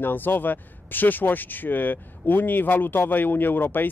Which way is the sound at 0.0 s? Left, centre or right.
Left.